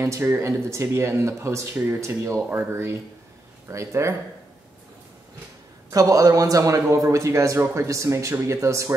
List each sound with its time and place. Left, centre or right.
0.2 s a man's voice: right
5.9 s a man's voice: right